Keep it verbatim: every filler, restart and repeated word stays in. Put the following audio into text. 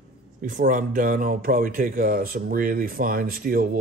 Before I'm done, I'll probably take uh, some really fine steel wool.